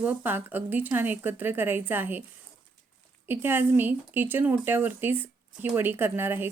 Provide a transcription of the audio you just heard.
व पाक अगदी छान एकत्र करायचा आहे. इथे आज मी किचन ओट्यावरतीच ही वडी करणार आहे.